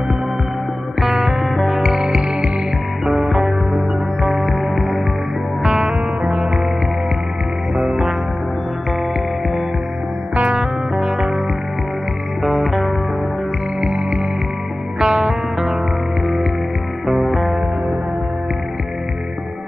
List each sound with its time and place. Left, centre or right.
1.0 s music: centre
2.0 s music: right
3.1 s music: centre
5.6 s music: centre
10.3 s music: right
11.0 s music: centre
12.4 s music: centre
13.7 s music: centre
17.1 s music: centre